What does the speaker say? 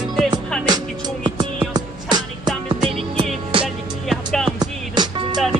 대로 하는 게 종이 끼어 차 안에 있다면 내리길 달리기에 아까운 길은 다른.